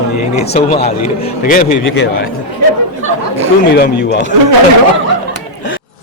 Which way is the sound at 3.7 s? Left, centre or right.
Left.